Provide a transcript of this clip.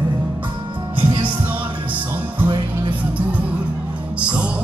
Le mie storie sono quelle future.